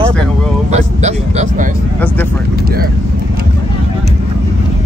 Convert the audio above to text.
Steering wheel. That's nice. That's different. Yeah.